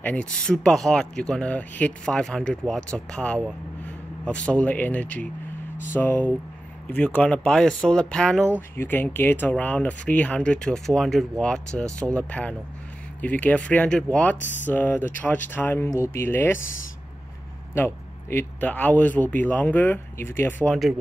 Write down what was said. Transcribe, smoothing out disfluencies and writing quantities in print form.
And it's super hot, you're gonna hit 500 watts of power of solar energy. So if you're gonna buy a solar panel, you can get around a 300 to a 400 watt solar panel. If you get 300 watts, the charge time will be less. No, the hours will be longer. If you get 400